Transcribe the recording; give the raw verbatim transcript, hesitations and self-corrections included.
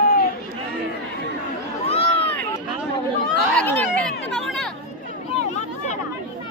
আমরা কি দেখতে দেখতে পাবো না?